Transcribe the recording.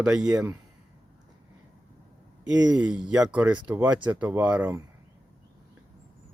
Продаємо, і як користуватися товаром.